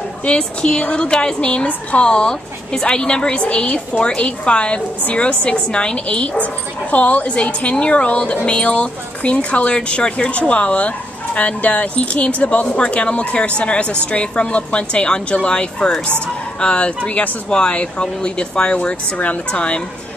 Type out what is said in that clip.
This cute little guy's name is Paul. His ID number is A4850698. Paul is a 10-year-old male, cream-colored, short-haired Chihuahua, and he came to the Baldwin Park Animal Care Center as a stray from La Puente on July 1st. Three guesses why, probably the fireworks around the time.